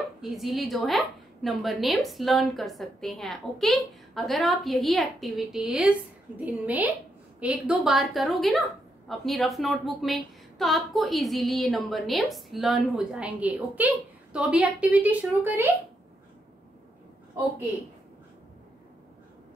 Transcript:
Easily जो है number names learn कर सकते हैं। ओके, अगर आप यही एक्टिविटीज दिन में एक दो बार करोगे ना अपनी रफ नोटबुक में, तो आपको इजीली ये number names learn हो जाएंगे। ओके, तो अभी एक्टिविटी शुरू करें। ओके।